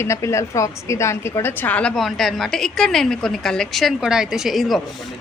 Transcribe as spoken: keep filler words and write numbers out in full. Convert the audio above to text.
చిన్నపిల్లల ఫ్రాక్స్కి దానికి కూడా చాలా బాగుంటాయి అనమాట. ఇక్కడ నేను మీకు కొన్ని కలెక్షన్ కూడా అయితే షే- ఇదిగో.